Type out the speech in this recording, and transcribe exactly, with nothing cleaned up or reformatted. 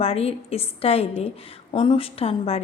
বাড়ির স্টাইলে অনুষ্ঠান বাড়ি।